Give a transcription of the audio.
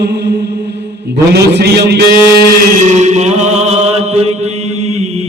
બોલો શ્રી અંબે માત કી.